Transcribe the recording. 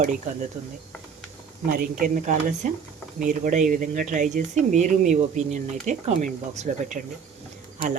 బాడీకి అందుతుంది. మరి ఇంకెందుకు ఆలస్యం, మీరు కూడా ఈ విధంగా ట్రై చేసి మీరు మీ ఒపీనియన్ అయితే కామెంట్ బాక్స్లో పెట్టండి. అలా.